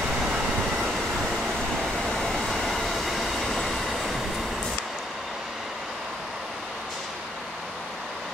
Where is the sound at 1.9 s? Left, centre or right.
Centre.